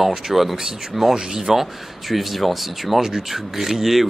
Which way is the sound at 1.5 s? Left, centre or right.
Centre.